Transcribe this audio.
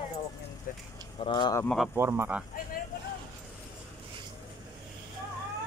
Para makaporma ka.